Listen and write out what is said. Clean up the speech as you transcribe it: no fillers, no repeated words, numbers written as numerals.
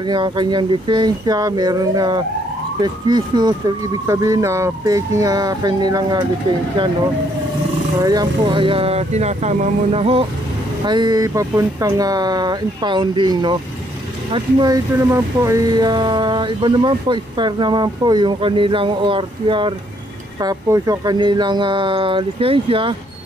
Ang kanyang lisensya, meron na suspicious, so ibig sabihin na faking kanilang lisensya, no. Ayan po ay sinasama mo na ho ay papuntang impounding, no. At mo ito naman po ay iba naman po, expire naman po yung kanilang ORCR, tapos yung kanilang lisensya.